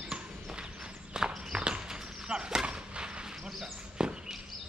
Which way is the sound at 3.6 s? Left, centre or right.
Centre.